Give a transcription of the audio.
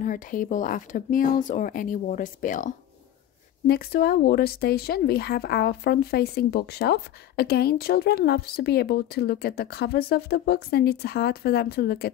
Her table after meals or any water spill. Next to our water station, we have our front-facing bookshelf. Again, children love to be able to look at the covers of the books, and it's hard for them to look at